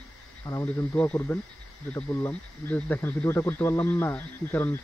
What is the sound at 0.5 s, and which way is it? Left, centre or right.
Speech, centre.